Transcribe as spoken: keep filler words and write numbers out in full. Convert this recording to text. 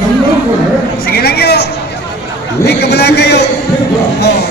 Sige lang yo. May kabala kayo. Oh.